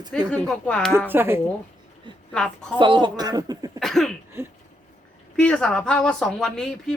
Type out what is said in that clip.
เที่ยงคืนกว่าๆ ใช่ โอ้โหหลับคอ สลบ เลย พี่จะสารภาพว่า2วันนี้พี่